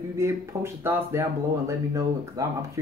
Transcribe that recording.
If you did, post your thoughts down below and let me know, because I'm curious.